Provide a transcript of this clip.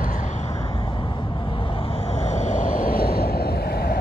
(no speech)